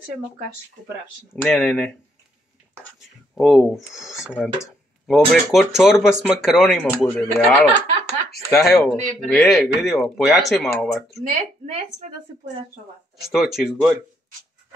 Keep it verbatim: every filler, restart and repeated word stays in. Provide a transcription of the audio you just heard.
Ćemo kašiku brašna. Ne, ne, ne. Uf, Samanta. Ovo bre, ko čorba s makaronima bude, bre, alo. Šta je ovo? Ne, bre. Bre, vidi ovo, pojačaj malo vatru. Ne, ne sme da se pojača vatra. Što će izgori?